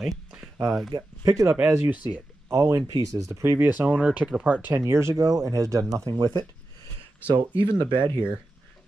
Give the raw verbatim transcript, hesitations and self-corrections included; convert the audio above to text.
Uh, got, picked it up as you see it, all in pieces. The previous owner took it apart ten years ago and has done nothing with it. So even the bed here,